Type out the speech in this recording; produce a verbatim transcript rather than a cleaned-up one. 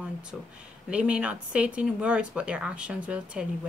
To. They may not say it in words, but their actions will tell you.